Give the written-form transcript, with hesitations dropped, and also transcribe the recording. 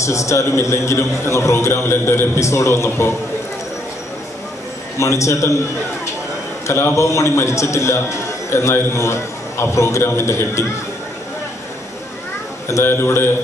വിശ്വസിച്ചാലും ഇല്ലെങ്കിലും എന്ന പ്രോഗ്രാമിൽ എന്റെ ഒരു എപ്പിസോഡ് വന്നപ്പോൾ മണിച്ചേട്ടൻ കലാഭവൻ മണി മരിച്ചിട്ടില്ല എന്നായിരുന്നു ആ പ്രോഗ്രാമിന്റെ ഹെഡിങ്. എന്തായാലും ഇവിടെ